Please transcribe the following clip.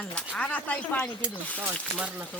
आणा ताई पाणी तिथून. मरणाचं.